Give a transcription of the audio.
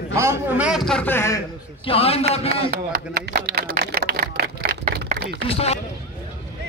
हम उम्मीद करते हैं कि आइंदा भी।